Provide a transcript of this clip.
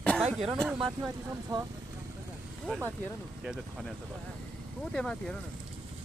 Bike हेर न, ऊ माथि माथिसम्म छ। ऊ माथि हेर न। ग्याजेट खन्या छ। ऊ त्यहाँ माथि हेर न।